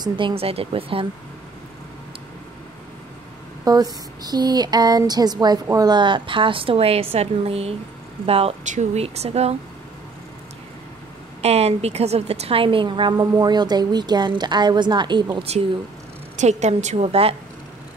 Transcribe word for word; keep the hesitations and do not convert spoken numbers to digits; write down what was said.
And things I did with him. Both he and his wife Orla passed away suddenly about two weeks ago. And because of the timing around Memorial Day weekend, I was not able to take them to a vet.